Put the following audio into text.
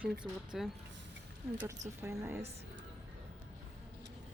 5 zł. Bardzo fajna jest.